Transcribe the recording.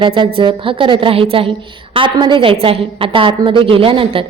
जप हा करत राहायचा आहे. आतमध्ये जायचं आहे. आता आतमध्ये गेल्यानंतर.